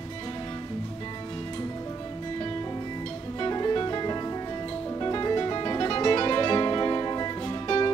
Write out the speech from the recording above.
(no speech)